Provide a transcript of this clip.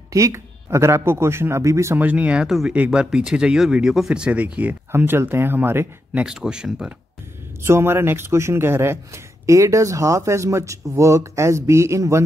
ठीक, अगर आपको क्वेश्चन अभी भी समझ नहीं आया तो एक बार पीछे जाइए और वीडियो को फिर से देखिए। हम चलते हैं हमारे नेक्स्ट क्वेश्चन पर। सो हमारा नेक्स्ट क्वेश्चन कह रहा है A does half as much work as B in 1